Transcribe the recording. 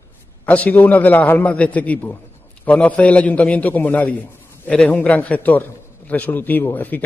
Has sido una de las almas de este equipo. Conoces el ayuntamiento como nadie. Eres un gran gestor, resolutivo, eficaz.